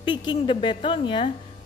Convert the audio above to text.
Picking the battle-nya.